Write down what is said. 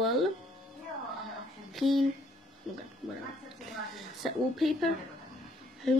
Clean. Okay, whatever. Set wallpaper. Home.